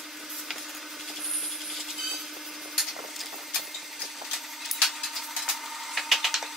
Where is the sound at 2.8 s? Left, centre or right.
Centre.